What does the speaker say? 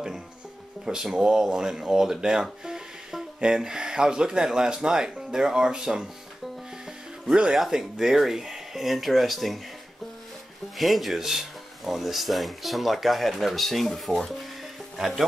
And put some oil on it and oiled it down. And I was looking at it last night. There are some really, I think, very interesting hinges on this thing. Some like I had never seen before. I don't